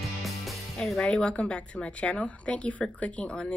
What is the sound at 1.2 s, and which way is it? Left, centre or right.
Speech, left.